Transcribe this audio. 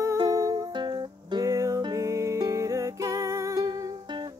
We'll meet again.